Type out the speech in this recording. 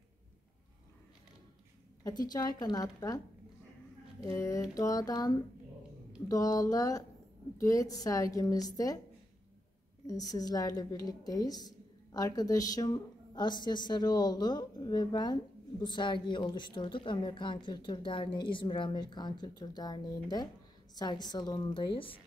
Hatice Aykanat ben. Doğadan Doğala düet sergimizde sizlerle birlikteyiz. Arkadaşım Asya Sarıoğlu ve ben bu sergiyi oluşturduk. Amerikan Kültür Derneği, İzmir Amerikan Kültür Derneği'nde sergi salonundayız.